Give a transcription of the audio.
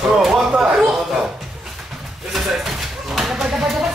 Вот так. Давай, давай, давай.